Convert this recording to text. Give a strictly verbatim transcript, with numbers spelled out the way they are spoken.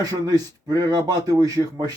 Перерабатывающих.